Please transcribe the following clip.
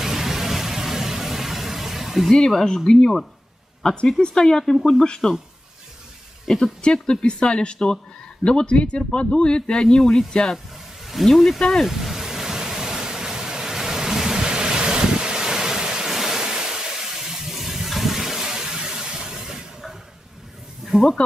Дерево аж гнет, а цветы стоят, им хоть бы что. Это те, кто писали, что да вот ветер подует, и они улетят. Не улетают. Вот.